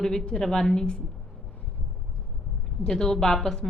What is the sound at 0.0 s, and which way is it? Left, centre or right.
A woman's voice, centre.